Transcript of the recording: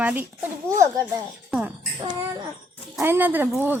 മതി. ഒരു പൂ വെക്കട്ടെ? അതിനകത്തിന് പൂ.